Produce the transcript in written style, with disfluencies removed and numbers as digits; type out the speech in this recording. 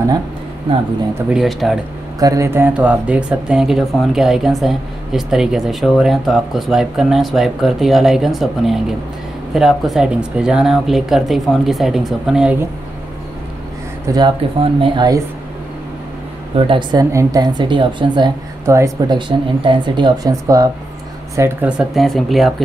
ना भूलें। तो वीडियो स्टार्ट कर लेते हैं। तो आप देख सकते हैं कि जो फ़ोन के आइकन्स हैं इस तरीके से शो हो रहे हैं। तो आपको स्वाइप करना है, स्वाइप करते ही all icons open आएंगे। फिर आपको सेटिंग्स पे जाना है और क्लिक करते ही फ़ोन की सेटिंग्स ओपन आएगी। तो जो आपके फ़ोन में ice protection intensity options हैं, तो ice protection intensity options को आप सेट कर सकते हैं। सिंपली आपके